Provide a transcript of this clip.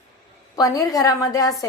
पनीर घरामध्ये असेल.